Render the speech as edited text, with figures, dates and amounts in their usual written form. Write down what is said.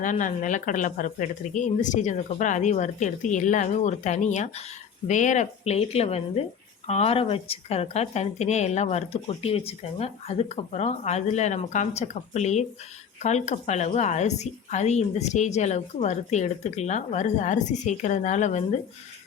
நான் நிலக்கடலை பருப்பு எடுத்திருக்கேன். இந்த ஸ்டேஜ் வந்ததுக்கப்புறம் அதையும் வறுத்து எடுத்து எல்லாமே ஒரு தனியாக வேறு பிளேட்டில் வந்து ஆற வச்சுக்கிறதுக்காக தனித்தனியாக எல்லாம் வறுத்து கொட்டி வச்சுக்கோங்க. அதுக்கப்புறம் அதில் நம்ம காமிச்ச கப்புலேயே கால் கப் அளவு அரிசி, அதையும் இந்த ஸ்டேஜ் அளவுக்கு வறுத்து எடுத்துக்கலாம். அரிசி சேர்க்குறதுனால வந்து.